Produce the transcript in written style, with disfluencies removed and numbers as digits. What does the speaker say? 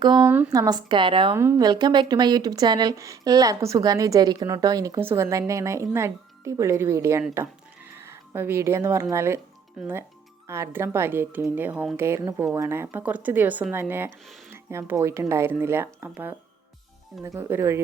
നമസ്കാരം. Welcome back to my YouTube channel. എല്ലാവർക്കും സുഖമാണെന്ന് വിചാരിക്കുന്നു കേട്ടോ. എനിക്കും സുഖം തന്നെയാണ്. ഇന്ന് അടിപൊളി ഒരു വീഡിയോ ആണ് കേട്ടോ. അപ്പോൾ വീഡിയോ എന്ന് പറഞ്ഞാൽ ഇന്ന് ആർദ്രം പാലിയേറ്റീവിന്റെ ഹോം കെയറിന് പോവുകയാണ്. അപ്പോൾ കുറച്ച് ദിവസം തന്നെ ഞാൻ പോയിട്ടുണ്ടായിരുന്നില്ല. അപ്പോൾ ഇന്ന് ഒരു ഒഴിവ്.